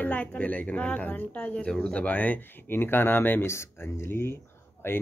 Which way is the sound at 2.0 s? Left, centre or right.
Left.